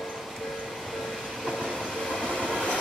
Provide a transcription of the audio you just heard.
(no speech)